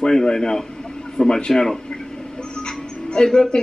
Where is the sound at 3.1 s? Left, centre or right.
Left.